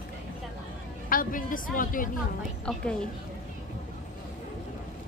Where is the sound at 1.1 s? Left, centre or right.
Left.